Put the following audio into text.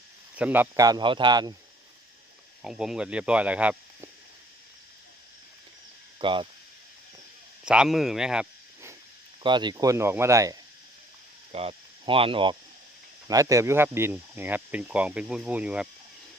สำหรับการเผาถ่าน ของผมก็เรียบร้อยแล้วครับ ก็3 มือไหมครับ ก็สิคนออกมาได้ ก็ห้อนออก หลายเติบอยู่ครับดินนี่ครับ เป็นกองเป็นพูนๆอยู่ครับ